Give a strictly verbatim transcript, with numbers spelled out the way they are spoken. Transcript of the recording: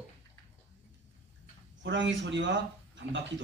호랑이 소리와 반바퀴.